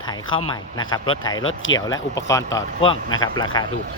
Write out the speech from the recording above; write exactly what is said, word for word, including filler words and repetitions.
ไถเข้าใหม่นะครับรถไถรถเกี่ยวและอุปกรณ์ต่อพ่วงนะครับราคาถูก